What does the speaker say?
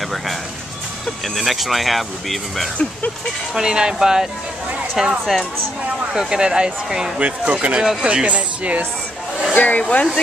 Ever had. And the next one I have will be even better. 29 baht, 10 cent coconut ice cream. With coconut real coconut juice. Gary, once